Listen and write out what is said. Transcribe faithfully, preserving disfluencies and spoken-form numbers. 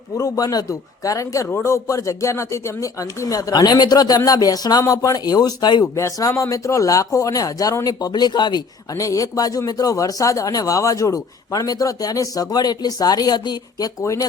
પૂરું બંધ હતું, કારણ કે રોડો ઉપર જગ્યા નથી તેમની અંતિમ યાત્રા. અને મિત્રો, તેમના બેસણામાં પણ એવું જ થયું. બેસણામાં મિત્રો, લાખો અને હજારોની પબ્લિક આવી અને એક બાજુ મિત્રો, વરસાદ અને વાવાઝોડું, પણ મિત્રો, ત્યાંની સગવડ એટલી સારી હતી કે કોઈને.